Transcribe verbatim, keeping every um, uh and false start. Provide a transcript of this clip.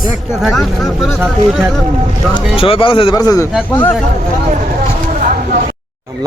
দেখতে থাকুন, আমাদের সাথেই থাকুন, সঙ্গে সবাই পারছে পারছে। থাকুন, দেখতে থাকুন।